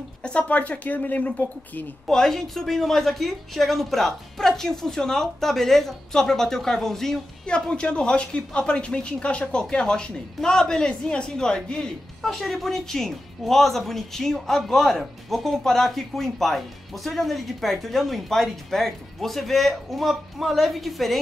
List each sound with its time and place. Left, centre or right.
0.2 s speech: centre
2.0 s a woman's voice: centre